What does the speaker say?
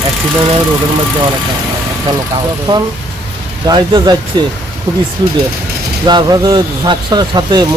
Accident হয় রোডের মধ্যে অনেক একটা লোক আহত। যখন গাড়িতে যাচ্ছে খুব স্পিডে, যার ফলে ঝাঁকসার সাথে।